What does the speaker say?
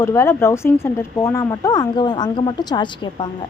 ஒரு வேளை browsing centre போனால் மட்டும் அங்கே மட்டும் சார்ஜ் கேட்பாங்க.